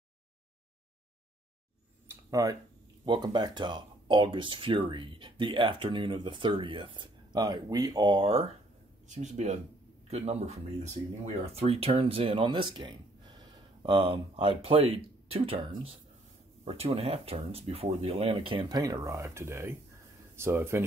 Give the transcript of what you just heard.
All right, welcome back to August Fury, the afternoon of the 30th. All right, we are, seems to be a good number for me this evening. We are 3 turns in on this game. I played 2 turns, or 2.5 turns, before the Atlanta campaign arrived today. So I finished.